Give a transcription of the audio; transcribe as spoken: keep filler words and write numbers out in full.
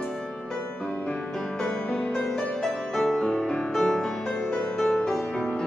(no speech)